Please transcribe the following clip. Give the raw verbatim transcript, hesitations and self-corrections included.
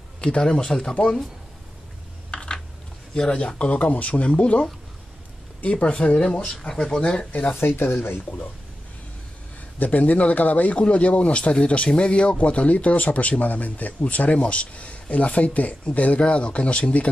Quitaremos el tapón y ahora ya colocamos un embudo y procederemos a reponer el aceite del vehículo. Dependiendo de cada vehículo lleva unos tres litros y medio, cuatro litros aproximadamente. Usaremos el aceite del grado que nos indique.